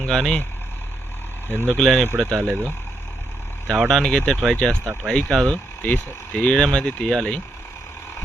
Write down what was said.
కానీ ఎందుకులేని ఇప్పుడే తేలేదు. తేవడానికైతే ట్రై చేస్తా, ట్రై కాదు తీయడం అయితే తీయాలి.